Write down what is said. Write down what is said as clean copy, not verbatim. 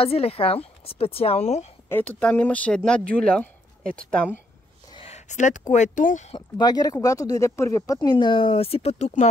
Тази леха специално, ето там имаше една дюля, ето там. След което багера, когато дойде първия път, ми насипа тук малко.